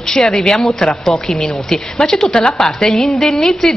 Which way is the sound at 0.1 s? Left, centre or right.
Centre.